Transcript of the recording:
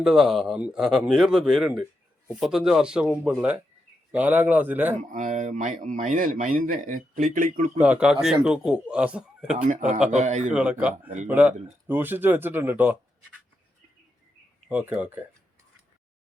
അമീറിന്റെ പേരുണ്ട്. 35 വർഷം മുമ്പുള്ള നാലാം ക്ലാസ്സിലെ മൈനന്റെ ക്ലി ക്ലി ക്ലു. കാക്കി കുക്കു ആ സമയത്ത് ഇവിടെ സൂക്ഷിച്ചു വെച്ചിട്ടുണ്ട് കേട്ടോ. Okay okay.